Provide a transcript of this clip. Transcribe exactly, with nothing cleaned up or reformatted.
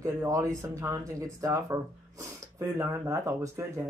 Go to Aldi sometimes and get stuff or Food Lion, but I thought it was good though.